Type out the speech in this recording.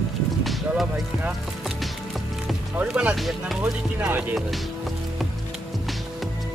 चलो भाई खा। और बना दिए इतना में हो जी कि ना? हो जी, हो जी।